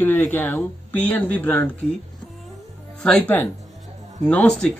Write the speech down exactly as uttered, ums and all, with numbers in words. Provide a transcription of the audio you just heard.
लेके आया हूँ P N B brand की fry pan non stick.